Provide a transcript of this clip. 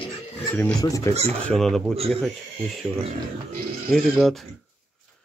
Три мешочка, и все, надо будет ехать еще раз. И, ребят,